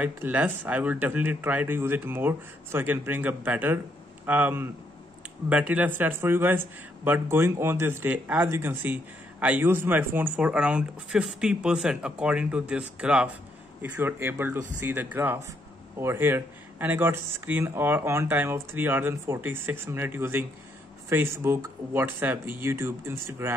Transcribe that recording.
Less. I will definitely try to use it more so I can bring a better battery life stats for you guys. But going on this day, as you can see, I used my phone for around 50% according to this graph, if you're able to see the graph over here, and I got screen or on time of 3 hours and 46 minutes using Facebook, WhatsApp, YouTube, Instagram.